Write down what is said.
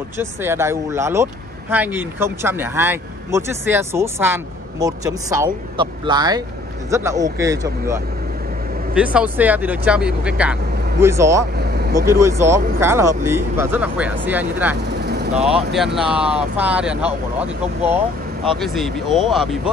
Một chiếc xe Daewoo Lanos 2002, một chiếc xe số sàn 1.6 tập lái rất là ok cho mọi người. Phía sau xe thì được trang bị một cái cản đuôi gió, một cái đuôi gió cũng khá là hợp lý và rất là khỏe xe như thế này. Đó, đèn pha, đèn hậu của nó thì không có cái gì bị ố, bị vỡ.